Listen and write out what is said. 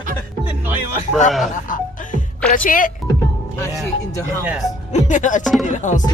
เล่นน้อยวะ คุณอาชิ อาชี in the house. อาชิ in the house.